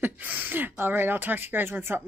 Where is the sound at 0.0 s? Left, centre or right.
Right.